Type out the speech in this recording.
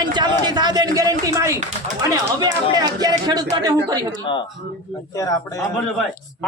ચાલુ નહીં થાય દેન ગેરંટી મારી. અને હવે આપણે અત્યારે ખેડૂત માટે શું કરી શકીએ? અત્યારે આપણે.